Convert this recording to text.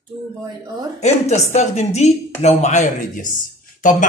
2 pi R. إمتى استخدم دي؟ لو معايا ال radius. طب.